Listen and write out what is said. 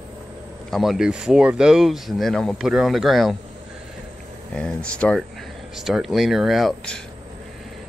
I'm gonna do 4 of those, and then I'm gonna put her on the ground and start leaning her out.